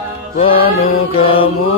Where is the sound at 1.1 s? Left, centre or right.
Left.